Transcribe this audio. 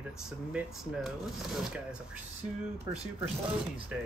That submits knows those guys are super, super slow these days.